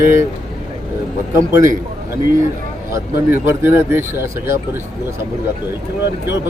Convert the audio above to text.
भक्कमपणे आणि आत्मनिर्भरतेने देश या सगळ्या परिस्थितीला सामोरे जातो आहे. केवळ आणि केवळ.